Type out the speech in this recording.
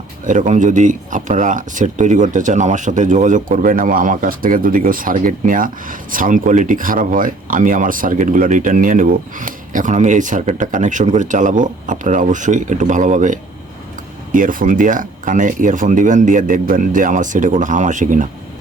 এরকম যদি আপনারা সেট তৈরি করতে চান, আমার সাথে যোগাযোগ করবেন এবং আমার কাছ থেকে যদি কেউ সার্কিট নেওয়া সাউন্ড কোয়ালিটি খারাপ হয়, আমি আমার সার্কিটগুলো রিটার্ন নিয়ে নেব। এখন আমি এই সার্কিটটা কানেকশন করে চালাবো। আপনারা অবশ্যই একটু ভালোভাবে ইয়ারফোন দিয়া, কানে ইয়ারফোন দিবেন, দিয়ে দেখবেন যে আমার সেটে কোনো হাম আসে কিনা।